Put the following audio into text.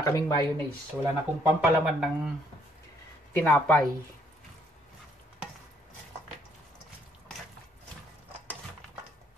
Kaming mayonnaise. Wala na pong pampalaman ng tinapay.